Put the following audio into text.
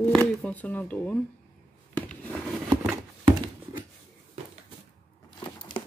Uy, kung na doon.